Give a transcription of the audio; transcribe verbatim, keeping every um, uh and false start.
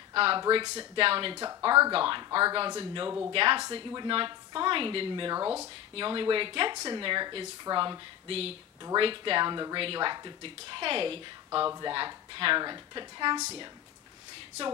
Uh, breaks down into argon. Argon's a noble gas that you would not find in minerals. The only way it gets in there is from the breakdown, the radioactive decay of that parent potassium. So